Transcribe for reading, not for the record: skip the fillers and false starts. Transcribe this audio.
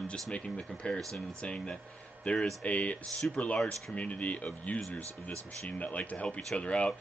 Just making the comparison and saying that there is a super large community of users of this machine that like to help each other out.